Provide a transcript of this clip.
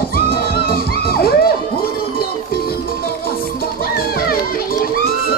Oriunde am fi în lumea asta.